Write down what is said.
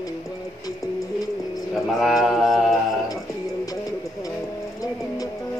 Sa mga